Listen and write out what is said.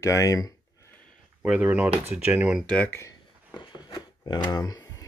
Game, whether or not it's a genuine deck.